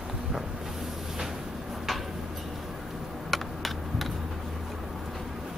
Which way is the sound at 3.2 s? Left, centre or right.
Centre.